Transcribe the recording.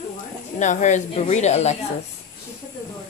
No, her is Burrito Alexis.